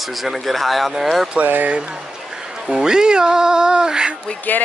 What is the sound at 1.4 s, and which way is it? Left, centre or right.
Speech, right.